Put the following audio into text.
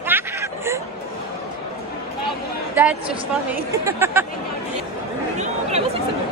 That's just funny. No, but I was like.